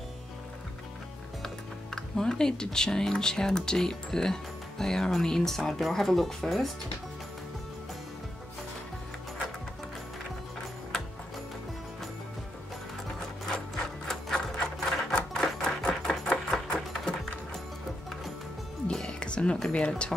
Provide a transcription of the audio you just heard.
Might need to change how deep they are on the inside, but I'll have a look first. Yeah, because I'm not going to be able to